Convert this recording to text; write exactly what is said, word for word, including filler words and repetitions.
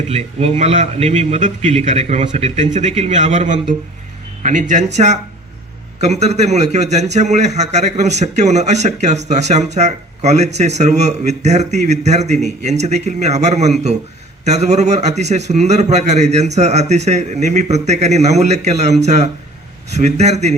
घेतले व मला नेहमी मदत केली कार्यक्रमासाठी, त्यांचे देखील मी आभार मानतो. आणि ज्यांच्या कमतरतेमुळे किंवा ज्यांच्यामुळे हा कार्यक्रम शक्य होणं अशक्य असतं, अशा आमच्या कॉलेजचे सर्व विद्यार्थी विद्यार्थिनी यांचे देखील मी आभार मानतो. त्याचबरोबर अतिशय सुंदर प्रकारे ज्यांचं अतिशय नेहमी प्रत्येकाने नामोल्लेख केला, आमच्या विद्यार्थिनी.